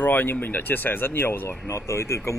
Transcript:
Android như mình đã chia sẻ rất nhiều rồi, nó tới từ công.